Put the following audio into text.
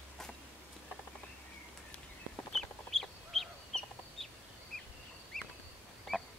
(no speech)